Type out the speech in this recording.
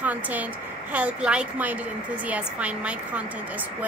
Content, help like-minded enthusiasts find my content as well.